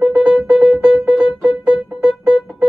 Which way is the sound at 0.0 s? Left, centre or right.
Centre.